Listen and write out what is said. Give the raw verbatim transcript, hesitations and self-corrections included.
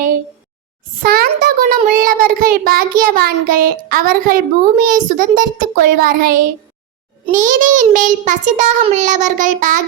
சாந்த குணமுள்ளவர்கள் பாக்கியவான்கள், அவர்கள் பூமியை சுதந்தரித்துக் கொள்வார்கள். நீதியின் மேல் பசிதாகமுள்ளவர்கள்.